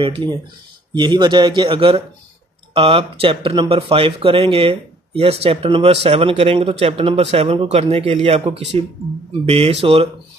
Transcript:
ली हैं। यही वजह है कि अगर आप चैप्टर नंबर 5 करेंगे या चैप्टर नंबर 7 करेंगे तो चैप्टर नंबर 7 को करने के लिए आपको किसी बेस और